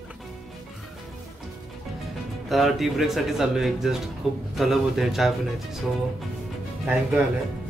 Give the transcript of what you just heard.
तर टी ब्रेकसाठी चाललो आहे. जस्ट खूप तलब होते चहा पिण्याची. सो टाईम काय आलाय?